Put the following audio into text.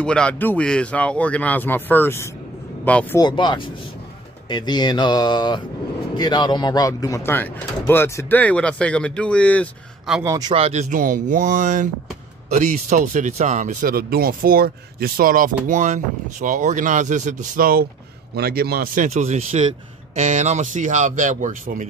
What I do is I'll organize my first about 4 boxes and then get out on my route and do my thing. But today what I think I'm gonna do is I'm gonna try just doing one of these totes at a time instead of doing 4. Just start off with one. So I organize this at the store when I get my essentials and shit, and I'm gonna see how that works for me.